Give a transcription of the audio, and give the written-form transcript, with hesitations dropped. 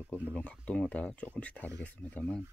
물론 각도마다 조금씩 다르겠습니다만.